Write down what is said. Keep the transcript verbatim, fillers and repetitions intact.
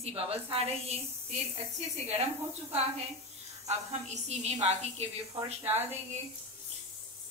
Bubbles आ रही है, तेल अच्छे से गर्म हो चुका है। अब हम इसी में बाकी के वेफर्स डाल देंगे।